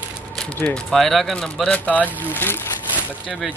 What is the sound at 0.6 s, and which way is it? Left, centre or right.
Speech, left.